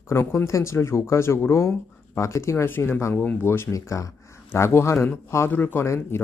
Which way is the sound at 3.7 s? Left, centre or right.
Left.